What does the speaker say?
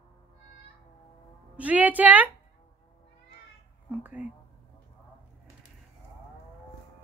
Żyjecie? Okej.